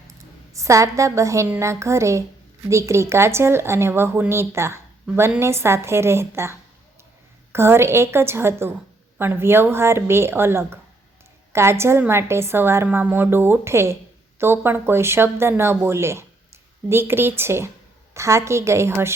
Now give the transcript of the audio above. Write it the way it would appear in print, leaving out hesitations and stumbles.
શારદાબહેનના ઘરે દીકરી કાજલ અને વહુ નીતા બંને સાથે રહેતાં. ઘર એક જ હતું, પણ વ્યવહાર બે અલગ. કાજલ માટે સવારમાં મોડું ઊઠે તો પણ કોઈ શબ્દ ન બોલે. દીકરી છે, થાકી ગઈ હશે.